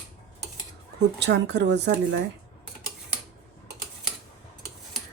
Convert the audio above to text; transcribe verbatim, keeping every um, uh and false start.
खूप छान खरवस झालेला आहे.